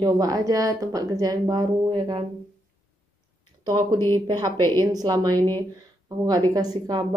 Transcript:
Coba aja tempat kerjaan baru ya kan. Toh aku di PHP-in selama ini, aku nggak dikasih kabar.